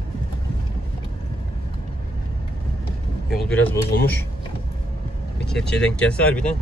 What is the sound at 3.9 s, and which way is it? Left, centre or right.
Speech, left.